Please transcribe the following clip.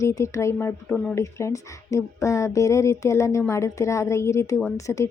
ರೀತಿ ಟ್ರೈ ಮಾಡಿಬಿಟ್ಟು ನೋಡಿ ಫ್ರೆಂಡ್ಸ್. ನೀವು ಬೇರೆ ರೀತಿಯೆಲ್ಲ ನೀವು ಮಾಡಿರ್ತೀರ, ಆದರೆ ಈ ರೀತಿ ಒಂದು ಸತಿ.